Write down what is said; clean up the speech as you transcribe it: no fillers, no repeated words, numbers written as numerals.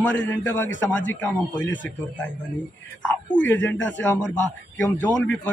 हमार एजेंडा बा कि सामाजिक काम हम पहले से करता ही बानी, आ उ एजेंडा से हमर बा कि हम जौन भी।